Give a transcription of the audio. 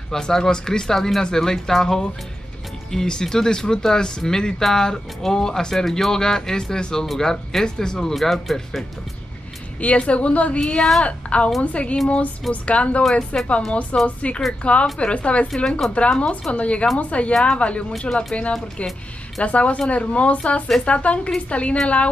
Las aguas cristalinas de Lake Tahoe. Y si tú disfrutas meditar o hacer yoga, este es el lugar perfecto. Y el segundo día aún seguimos buscando ese famoso Secret Cove, pero esta vez sí lo encontramos. Cuando llegamos allá valió mucho la pena porque las aguas son hermosas, está tan cristalina el agua.